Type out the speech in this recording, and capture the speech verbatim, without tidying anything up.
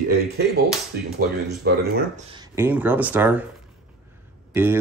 A cable, so you can plug it in just about anywhere. And Gravastar is